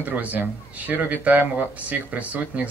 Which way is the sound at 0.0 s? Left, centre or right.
Right.